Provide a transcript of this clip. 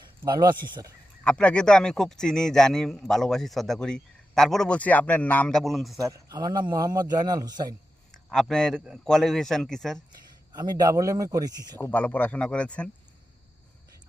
ভালো আছি স্যার। আপনাকে তো আমি খুব চিনি, জানি, ভালোবাসি, শ্রদ্ধা করি। তারপরে বলছি, আপনার নামটা বলুন তো স্যার। আমার নাম মোহাম্মদ জয়নাল হুসাইন। আপনার কোয়ালিফিকেশান কি স্যার? আমি ডাবল MA করেছি স্যার। খুব ভালো পড়াশোনা করেছেন।